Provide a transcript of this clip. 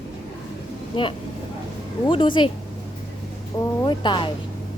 เนี่ย อู้ดูสิ โอ้ยตาย